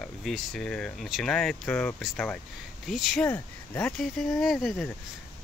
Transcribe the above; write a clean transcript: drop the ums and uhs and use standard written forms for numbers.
Весь начинает приставать. Ты чё? Да ты.